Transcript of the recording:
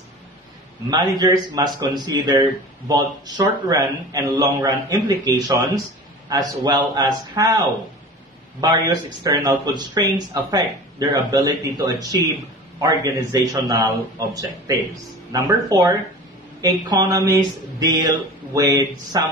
Managers must consider both short-run and long-run implications, as well as how various external constraints affect their ability to achieve organizational objectives. Number four, economists deal with some